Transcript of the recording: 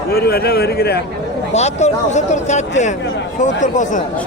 গরু হলে 72 75 চাচ্ছে, 70 বছর।